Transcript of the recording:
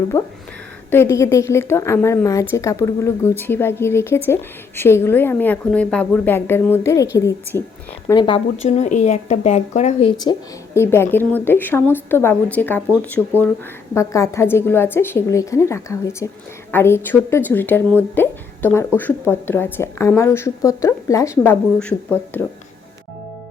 তো এদিকে দেখলে তো আমার মা যে কাপড়গুলো গুছিয়ে বাগিয়ে রেখেছে সেইগুলোই আমি এখন ওই বাবুর ব্যাগটার মধ্যে রেখে দিচ্ছি। মানে বাবুর জন্য এই একটা ব্যাগ করা হয়েছে, এই ব্যাগের মধ্যে সমস্ত বাবুর যে কাপড় চোপড় বা কাঁথা যেগুলো আছে সেগুলো এখানে রাখা হয়েছে। আর এই ছোট্ট ঝুড়িটার মধ্যে তোমার ওষুধপত্র আছে, আমার ওষুধপত্র প্লাস বাবুর ওষুধপত্র।